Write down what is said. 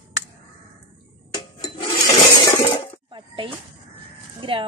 பட்டை, கிராம்பு.